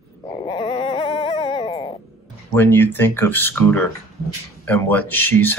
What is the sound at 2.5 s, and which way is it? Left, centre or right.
Speech, centre.